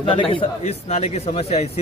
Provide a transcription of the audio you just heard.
इस नाले की समस्या ऐसी।